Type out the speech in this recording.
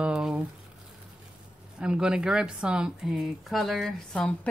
So I'm gonna grab some color, some